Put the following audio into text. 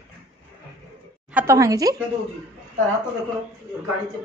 ହାତ ଭାଙ୍ଗିଛି। କେମିତି ହଉଛି ତାର ହାତ ଦେଖୁନ, ଗାଡ଼ି।